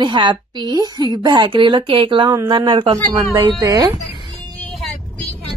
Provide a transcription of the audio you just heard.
Happy. బేకరీలో cake లా ఉందన్నారు కొంతమంది అయితే. హ్యాపీ.